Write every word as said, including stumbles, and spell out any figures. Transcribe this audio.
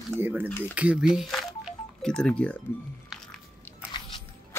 ये मैंने देखे अभी, किधर गया अभी।